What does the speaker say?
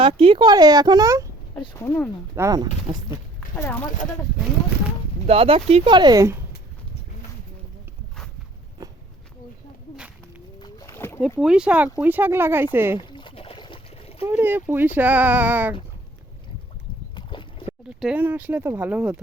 কি করে এখনো? আরে শোনো না। দাঁড়া না, আসতে। আরে আমার কথাটা শোনো তো। দাদা কি করে? এ পুঁই শাক, পুঁই শাক লাগাইছে। ওরে পুঁই শাক, ট্রেন আসলে তো ভালো হতো।